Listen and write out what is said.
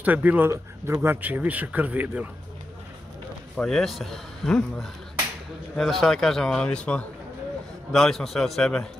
Je bilo drugačije, više krvi je bilo. Pa jeste. Ne znam šta da kažem, ono, mi smo dali smo sve od sebe.